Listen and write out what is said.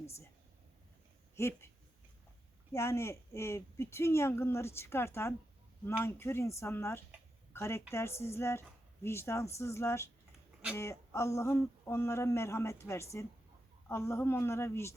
Hep. Yani bütün yangınları çıkartan nankör insanlar, karaktersizler, vicdansızlar. Allah'ım onlara merhamet versin. Allah'ım onlara vicdan.